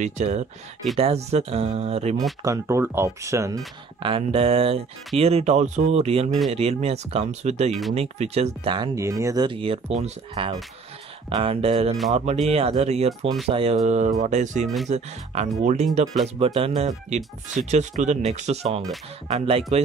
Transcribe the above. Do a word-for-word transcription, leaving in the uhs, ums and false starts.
Feature, it has a uh, remote control option, and uh, here it also Realme Realme has comes with the unique features than any other earphones have. And uh, normally other earphones I uh, what I see means, uh, and holding the plus button, uh, it switches to the next song, and likewise.